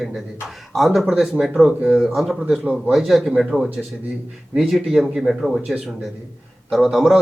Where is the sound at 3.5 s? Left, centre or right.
Left.